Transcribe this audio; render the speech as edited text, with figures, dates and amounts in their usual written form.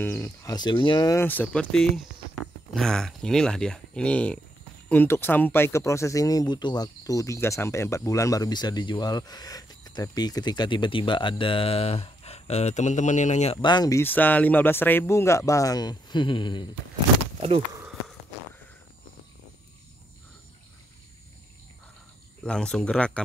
Hasilnya seperti, nah inilah dia. Ini untuk sampai ke proses ini butuh waktu 3-4 bulan baru bisa dijual. Tapi ketika tiba-tiba ada teman-teman yang nanya, "Bang, bisa 15.000 nggak bang?" Aduh, langsung gerak.